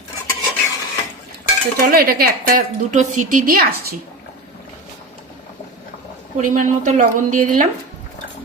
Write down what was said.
তো চলো এটাকে একটা দুটো সিটি দিয়ে আসছি। পরিমাণ মতো লবণ দিয়ে দিলাম।